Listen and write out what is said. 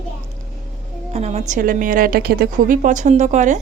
আর আমার ছেলে মেয়েরা এটা খেতে খুবই পছন্দ করে।